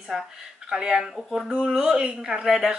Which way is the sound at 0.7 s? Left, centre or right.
Centre.